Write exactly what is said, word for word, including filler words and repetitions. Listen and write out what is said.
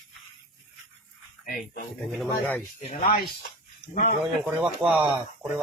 Eh, Kita nyo naman, guys. Sterilize. Yun yung kuriwakwak. Kuriwakwak.